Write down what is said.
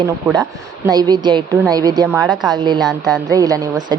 ಕೂಡ ನೈವೇದ್ಯ ಇಟ್ಟು ನೈವೇದ್ಯ ಮಾಡೋಕ್ಕಾಗಲಿಲ್ಲ ಅಂತ ಅಂದರೆ, ಇಲ್ಲ ನೀವು.